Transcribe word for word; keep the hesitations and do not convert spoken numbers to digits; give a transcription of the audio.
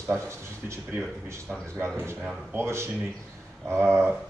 Što se tiče privatnih višestambenih zgrada već na javnoj površini. A,